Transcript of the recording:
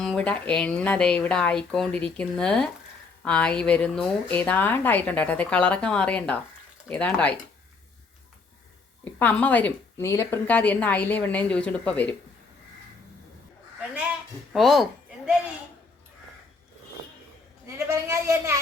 നമ്മുടെ എണ്ണ ദേ ഇവിടെ ആയിക്കൊണ്ടിരിക്കുന്നു, ആയി വരുന്നു. ഏതാണ്ടായിട്ടുണ്ട് കേട്ടോ. അത് കളറൊക്കെ മാറിയണ്ടോ, ഏതാണ്ടായി. ഇപ്പം അമ്മ വരും. നീലപ്രിങ്കാതി എണ്ണ ആയില്ലേ വെണ്ണേന്ന് ചോദിച്ചോണ്ട് ഇപ്പം വരും. ഓ.